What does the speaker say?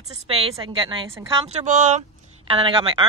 It's a space I can get nice and comfortable. And then I got my arm.